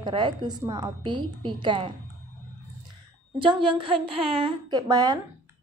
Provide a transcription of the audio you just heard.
ការ៉េគឺស្មើឲ្យ2 2k។ អញ្ចឹងយើងឃើញថាគេបាន